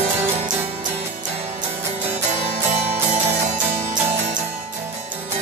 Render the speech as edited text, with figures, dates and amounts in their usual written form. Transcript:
(no speech)